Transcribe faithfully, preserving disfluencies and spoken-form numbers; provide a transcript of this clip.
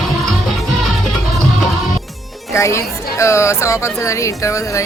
काही सव्वा पाच झाला आणि इंटरव्हल झाला.